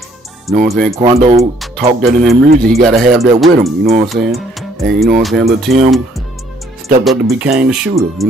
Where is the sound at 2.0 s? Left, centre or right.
Centre.